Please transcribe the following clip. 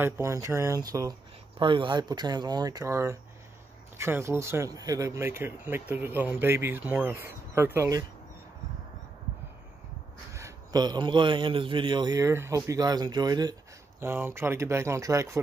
Hypo and trans, so probably the hypotrans orange or translucent. It'll make the babies more of her color. But I'm gonna go ahead and end this video here. Hope you guys enjoyed it. Try to get back on track for